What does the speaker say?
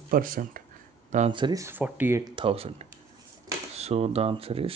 The answer is 48,000. So the answer is